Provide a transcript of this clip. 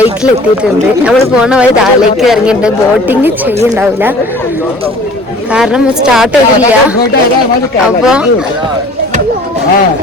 ലേക്കിലെത്തിയിട്ടുണ്ട്. നമ്മൾ പോണ വഴി താഴേക്ക് ഇറങ്ങിയിട്ടുണ്ട്. ബോട്ടിങ് ചെയ്യുണ്ടാവില്ല, കാരണം സ്റ്റാർട്ട് ചെയ്തില്ല. അപ്പൊ.